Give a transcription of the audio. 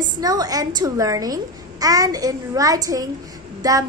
Is no end to learning, and in writing the